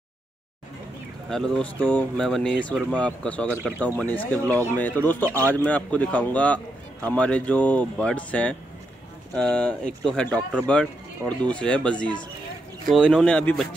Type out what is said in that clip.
Hello दोस्तों, मैं मनीष वर्मा आपका स्वागत करता हूं मनीष के ब्लॉग में। तो दोस्तों आज मैं आपको दिखाऊंगा हमारे जो बर्ड्स हैं, एक तो है डॉक्टर बर्ड और दूसरे है बजीज़। तो इन्होंने अभी बच्चे